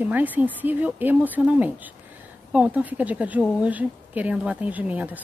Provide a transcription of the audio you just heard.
Mais sensível emocionalmente. Bom, então fica a dica de hoje. Querendo um atendimento, é